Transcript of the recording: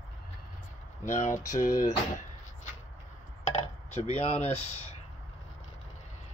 Now, to be honest,